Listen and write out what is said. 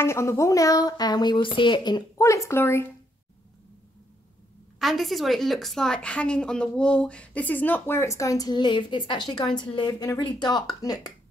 Hang it on the wall now and we will see it in all its glory. And this is what it looks like hanging on the wall. This is not where it's going to live. It's actually going to live in a really dark nook.